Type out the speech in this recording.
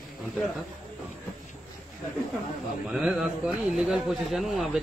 అంతే సార్. మనమే రాసుకొని ఇల్లీగల్ పొజిషన్.